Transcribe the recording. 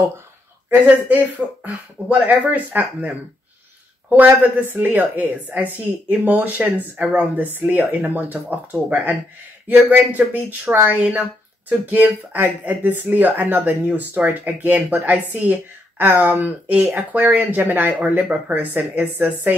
It's as if whatever is happening, whoever this Leo is, I see emotions around this Leo in the month of October, and you're going to be trying to give this Leo another new start again. But I see a Aquarian, Gemini, or Libra person is